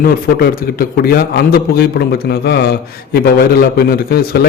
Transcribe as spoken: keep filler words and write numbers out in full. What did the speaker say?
ஒரு ஃபோட்டோ எடுத்துக்கிட்ட கூடிய அந்த புகைப்படம் பார்த்தீங்கன்னாக்கா இப்போ வைரலாக போயின்னு இருக்கு. ஸோ.